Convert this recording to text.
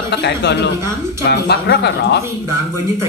Tất cả kênh luôn và bắt rất là rõ. Đáng với những.